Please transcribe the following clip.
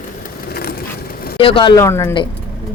Video కాల్లో ఉండండి.